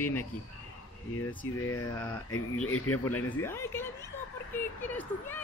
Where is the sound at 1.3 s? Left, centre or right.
Centre.